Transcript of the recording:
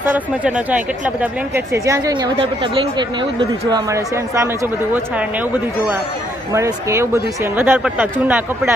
સરસ મજાના જો અહીં કેટલા બધા બ્લેન્કેટ છે. જ્યાં જોઈએ ત્યાં વધારે પડતા બ્લેન્કેટ ને એવું જ બધું જોવા મળે છે. અને સામે જો બધું ઓછાળ ને એવું બધું જોવા મળે છે કે એવું બધું છે. અને વધારે પડતા જૂના કપડાં.